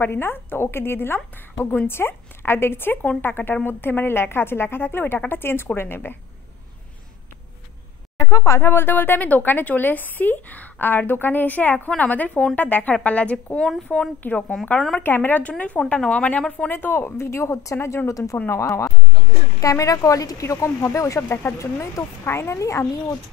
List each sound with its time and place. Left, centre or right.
0.0 s a woman's voice: left
8.3 s a woman's voice: left; by 15.0 s centre
15.0 s a woman's voice: left
16.7 s a woman's voice: left
19.6 s speech: left
21.2 s a woman's voice: left